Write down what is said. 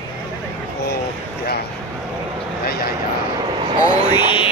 Oh, yeah. Yeah. Oh.